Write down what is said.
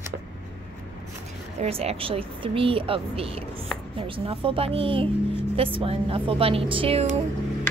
There's actually three of these. There's Knuffle Bunny, this one, Knuffle Bunny 2,